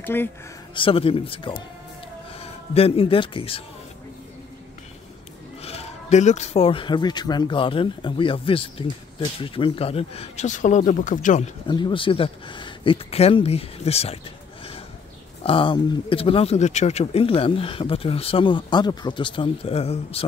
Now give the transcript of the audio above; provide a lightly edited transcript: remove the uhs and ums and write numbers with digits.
Exactly 17 minutes ago. Then in that case, they looked for a rich man garden, and we are visiting that rich man garden. Just follow the book of John, and you will see that it can be the site. It belongs to the Church of England, but some other Protestant, some